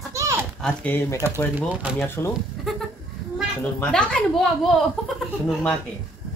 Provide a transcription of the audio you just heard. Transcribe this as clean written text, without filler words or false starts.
আজকে মেকআপ করে দিব আমি আর সোনু, সোনুর মা, সোনুর মাকে।